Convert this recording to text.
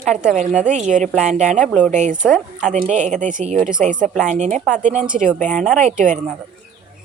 അടുത്ത വരുന്നത് ഈ ഒരു പ്ലാന്റാണ്, ബ്ലൂ ഡേയ്സ്. അതിന്റെ ഏകദേശം ഈ ഒരു സൈസ് പ്ലാന്റിന് 15 രൂപയാണ് റേറ്റ് വരുന്നത്.